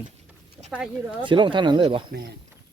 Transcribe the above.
ไปอยู่เหรอ สิลงทางนั้นเลยบ่ แม่